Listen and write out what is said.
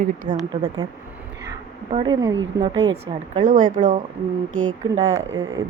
കിട്ടിയതാണ് കേട്ടോ ഇതൊക്കെ. അപ്പോൾ അവിടെ ഇരുന്നോട്ടെ വിചാരിച്ചു. അടുക്കളയിൽ പോയപ്പോഴോ കേക്ക്.